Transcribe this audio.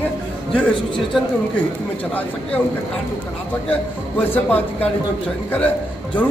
जो एसोसिएशन के उनके हित में चला सके, उनके कार्य करा सके, वैसे पदाधिकारी को चयन करे जरूर।